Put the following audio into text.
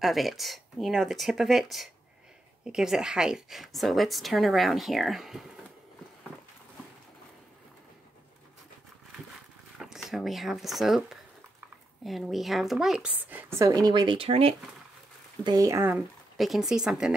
of it. You know, the tip of it, it gives it height. So let's turn around here. So we have the soap and we have the wipes. So anyway they turn it, they can see something.